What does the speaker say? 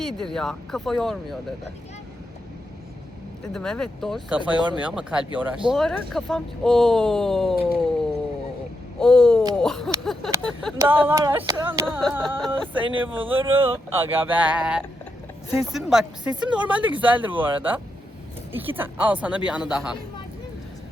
İyidir ya, kafa yormuyor dedi. Dedim evet, doğru söylüyorsun. Kafa yormuyor ama kalp yorar. Bu ara kafam... Oo. Oo. Dağlar aşana seni bulurum. Aga be. Sesim bak, sesim normalde güzeldir bu arada. İki tane al sana bir anı daha.